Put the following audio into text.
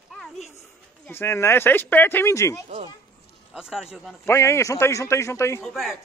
Você é esperto, hein, Mindinho? Olha os caras jogando aqui. Põe aí, junta aí, junta aí, junta aí. Roberto.